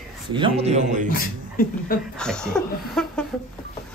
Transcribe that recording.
いらんこと言わんほうがいいよ。